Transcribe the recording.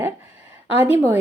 ആദ്യം പോയത്.